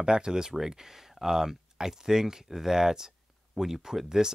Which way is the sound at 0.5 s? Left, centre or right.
Centre.